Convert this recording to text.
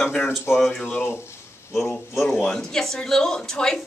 Come here and spoil your little, little, little one. Yes, sir, little toy.